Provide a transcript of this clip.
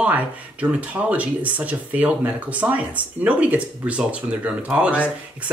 Why dermatology is such a failed medical science. Nobody gets results from their dermatologist except